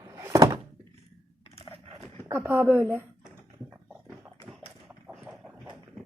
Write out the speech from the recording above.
Kapağı böyle.